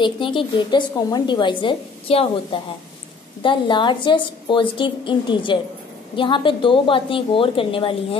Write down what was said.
देखते हैं कि greatest common divisor क्या होता है। The largest positive integer. यहाँ पे दो बातें गौर करने वाली हैं।